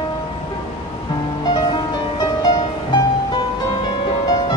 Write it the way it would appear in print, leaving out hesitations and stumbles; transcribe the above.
(no speech)